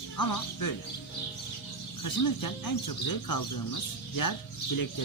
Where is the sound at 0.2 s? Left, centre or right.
Left.